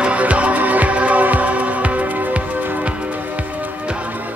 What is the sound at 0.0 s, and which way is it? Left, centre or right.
Music, right.